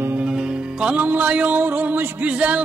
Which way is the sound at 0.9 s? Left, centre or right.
Right.